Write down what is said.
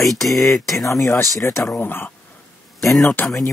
大抵手並みは知れたろうが、念のために。